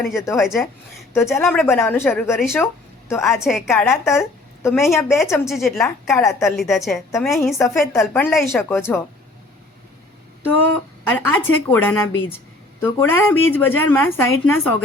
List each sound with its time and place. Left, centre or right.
0.0 s a woman's voice: centre
11.1 s speech: centre